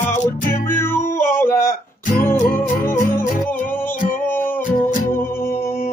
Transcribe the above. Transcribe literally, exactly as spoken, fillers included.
I would give you all I could.